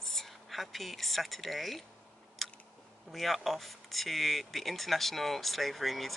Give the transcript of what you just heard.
Happy Saturday. We are off to the International Slavery Museum.